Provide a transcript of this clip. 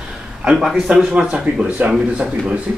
আমি পাকিস্তানের সময় চাকরি করেছি, আর্মিতে চাকরি করেছি।